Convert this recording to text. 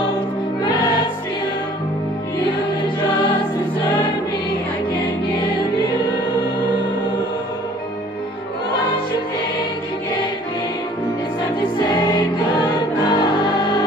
Rescue. You can just desert me. I can't give you what you think you gave me. It's time to say goodbye.